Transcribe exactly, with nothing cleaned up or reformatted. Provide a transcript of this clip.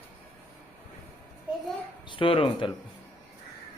Store room తలుపు.